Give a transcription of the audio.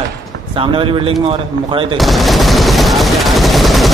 सामने वाली बिल्डिंग में और मुखड़ा ही दिखा।